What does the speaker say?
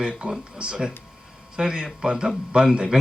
ಬೇಕು ಅಂತ. ಸರಿಯಪ್ಪ ಅಂತ ಬಂದೆ.